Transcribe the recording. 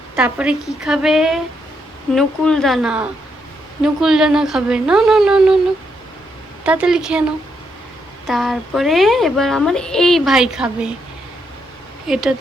তারপরে কি খাবে? নকুলদানা, নকুলদানা খাবে। না না না না না, তাড়াতাড়ি খেয়ে নাও। তারপরে এবার আমার এই ভাই খাবে। এটা।